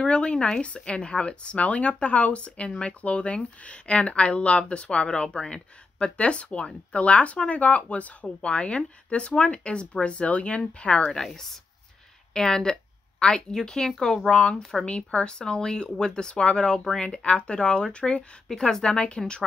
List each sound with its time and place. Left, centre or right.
0.0 s speech: left
11.1 s speech: centre